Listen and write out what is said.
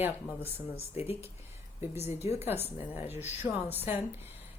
Yapmalısınız dedik ve bize diyor ki aslında enerji, şu an sen